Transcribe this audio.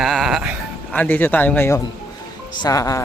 Andito tayo ngayon sa